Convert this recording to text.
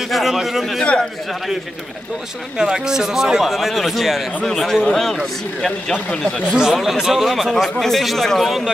Durum değil yani Türkiye'de. Dolaşalım yani Akhisar'ın sokakları nedir ki yani? Ana yola çıkın. Ana yola sizin kendi can güvenliğiniz açısından. Doğrudur, doğrudur ama bir 5 dakika 10 dakika.